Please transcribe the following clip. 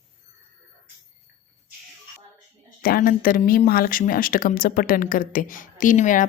त्यानंतर मी महालक्ष्मी अष्टकमचं पठण करते 3 वेळा.